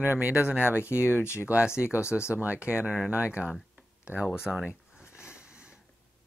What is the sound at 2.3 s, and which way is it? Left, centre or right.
Speech, right.